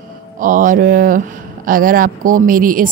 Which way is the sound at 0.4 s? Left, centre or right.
Right.